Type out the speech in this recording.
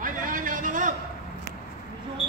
Haydi haydi adam al.